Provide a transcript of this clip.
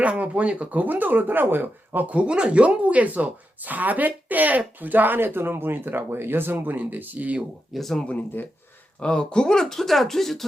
한번 보니까 그분도 그러더라고요. 그분은 영국에서 400대 부자 안에 드는 분이더라고요. 여성분인데, CEO 여성분인데. 그분은 주식 투자.